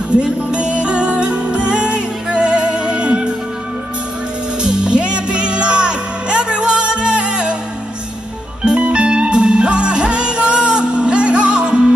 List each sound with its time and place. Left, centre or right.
0.1 s music: right
4.6 s music: centre
8.7 s music: right